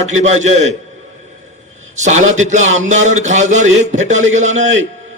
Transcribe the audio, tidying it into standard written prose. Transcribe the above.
वाटली पाहिजे. साला तिथला आमदार आणि खासदार एक भेटायला गेला नाही.